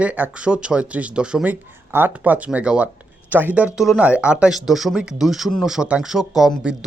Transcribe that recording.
136.85 megawatt. চাহিদার তুলনায় 28.20% কম বিদ্যুৎ।